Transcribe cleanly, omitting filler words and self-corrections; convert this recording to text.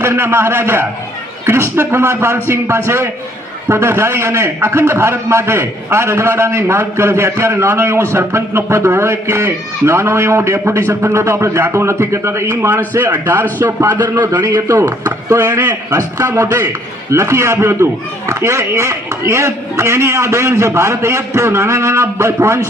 ના મહારાજા કૃષ્ણ કુમાર પાલસિંહ પાસે પોતે જઈ અને અખંડ ભારત માટે આ રજવાડાની મોજ કરે છે. અત્યારે નાનો એવો સરપંચનો પદ હોય કે નાનો એવો ડેપ્યુટી સરપંચનો તો આપણે જાતો નથી કરતા. એ માણસે 1800 પાદરનો ધણી હતો, તો એણે હસતા મોઢે લખી આપ્યું હતું. એની આ દેણ છે. ભારત એક થયો. નાના નાના 500.